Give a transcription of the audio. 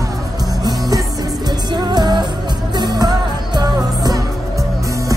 This is picture before I go.